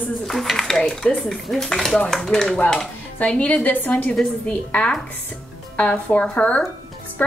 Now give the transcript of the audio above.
This is great. This is going really well. So I needed this one too. This is the Axe for Her spray.